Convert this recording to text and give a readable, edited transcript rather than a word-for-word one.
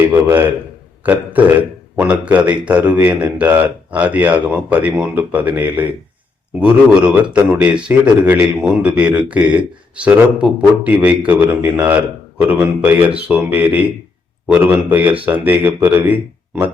செய்பவர். கர்த்தர் உனக்கு அதை தருவேன் என்றார். ஆதியாகமம் 13:17. குரு ஒருவர் தன்னுடைய சீடர்களில் 3 பேருக்கு சிறப்பு போட்டி வைக்க விரும்பினார். ஒருவன் பெயர் சோம்பேறி, ஒருவன் பெயர் சந்தேக பிறவி,